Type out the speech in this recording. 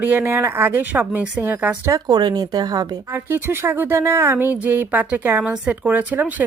নেওয়ার আগে সব মিক্সিং এর কাজটা করে নিতে হবে। আর কিছু সাগুদানা আমি যেই পাত্রে ক্যারামেল সেট করেছিলাম